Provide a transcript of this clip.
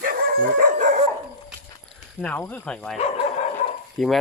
หนาวคือข่อยไว้ ทีมงาน